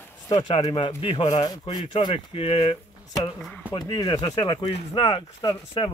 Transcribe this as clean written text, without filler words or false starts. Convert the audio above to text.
Stočarima Bihora, koji čovjek je pod Niže sa sela, koji zna šta selu.